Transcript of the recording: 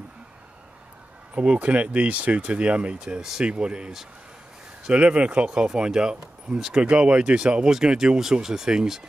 I will connect these two to the ammeter, see what it is. So 11 o'clock I'll find out. I'm just going to go away, do something. I was going to do all sorts of things.